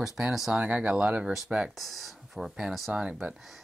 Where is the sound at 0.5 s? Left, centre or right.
Centre.